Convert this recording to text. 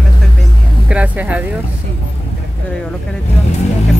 Me estoy vendiendo. Gracias a Dios. Sí, pero yo lo que les digo a mis hijas es que